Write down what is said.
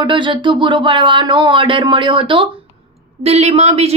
મોટો જથ્થો પૂરો પાડવાનો ઓર્ડર મળ્યો હતો. દિલ્હીમાં બીજી